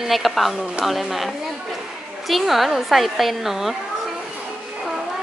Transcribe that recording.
ในกระเป๋าหนูเอาอะไรมา จริงเหรอ หนูใส่เป็นเหรอ ใช่ค่ะเพราะว่า